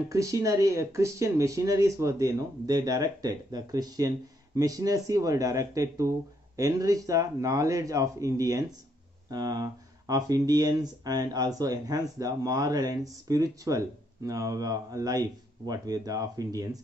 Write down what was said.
Christian missionaries were there, no? They directed, the Christian missionaries were directed to enrich the knowledge of Indians and also enhance the moral and spiritual life what with the of Indians.